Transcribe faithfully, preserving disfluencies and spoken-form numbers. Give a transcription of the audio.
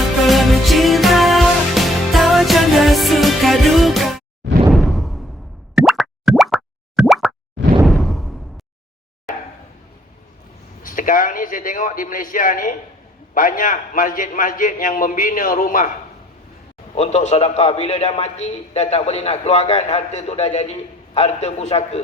Penuh cinta, tawa canda suka duka. Sekarang ni saya tengok di Malaysia ni banyak masjid-masjid yang membina rumah untuk sedekah. Bila dah mati, dah tak boleh nak keluarkan, harta tu dah jadi harta pusaka.